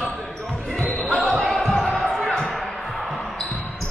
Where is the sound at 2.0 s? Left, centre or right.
Centre.